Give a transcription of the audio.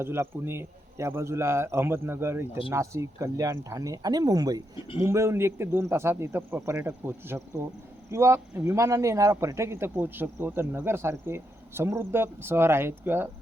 बाजूला पुणे, या बाजूला अहमदनगर, इथं नाशिक, कल्याण, ठाणे आणि मुंबई. मुंबईहून 1 ते 2 तासात इथं पर्यटक पोहोचू शकतो किंवा विमानाने येणारा पर्यटक इथं पोहोचू शकतो. तर नगरसारखे समृद्ध शहर आहेत किंवा.